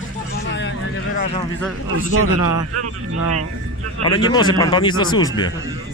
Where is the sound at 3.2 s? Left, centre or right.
Right.